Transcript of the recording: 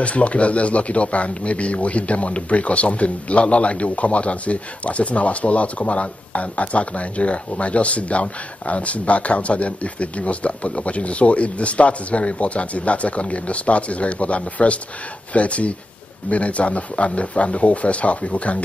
Let's lock it up. Let's lock it up, and maybe we'll hit them on the break or something. Not like they will come out and say, we're setting our stall out to come out and attack Nigeria. We might just sit down and sit back, counter them if they give us that opportunity. So the start is very important in that second game. The start is very important. The first 30 minutes and the whole first half, if we can.